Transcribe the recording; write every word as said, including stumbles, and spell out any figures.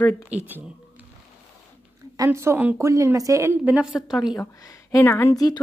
eighteen and so on. كل المسائل بنفس الطريقة. هنا عندي.